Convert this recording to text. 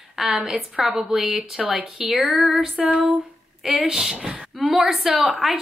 It's probably to like here or so-ish. More so, I